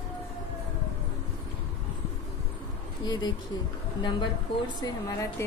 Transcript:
ये देखिए नंबर 4 से हमारा।